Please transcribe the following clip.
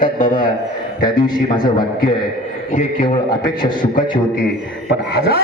बाबा, त्या दिवशी माझं वाक्य आहे, हे केवळ अपेक्षा सुखाची होती, पण हजार.